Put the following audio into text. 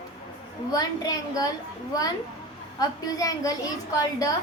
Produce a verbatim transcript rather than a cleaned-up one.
One triangle, one obtuse angle is called.